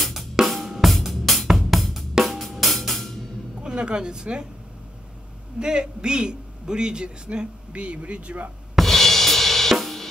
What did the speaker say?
こんな感じですね。で、B ブリッジですね。B ブリッジは。